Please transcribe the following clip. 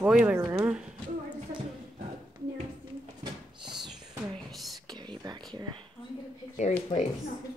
Boiler room. Oh, I just touched it. Nasty. It's very scary back here. Scary place.